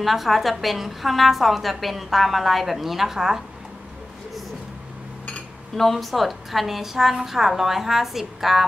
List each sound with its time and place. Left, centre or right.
0.0 s a woman's voice: centre
5.8 s a woman's voice: centre